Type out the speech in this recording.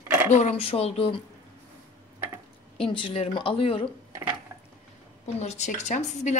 Doğramış olduğum incirlerimi alıyorum. Bunları çekeceğim. Siz